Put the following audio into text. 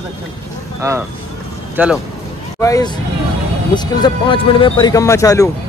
हाँ चलो गाइस, मुश्किल से 5 मिनट में परिक्रमा चालू।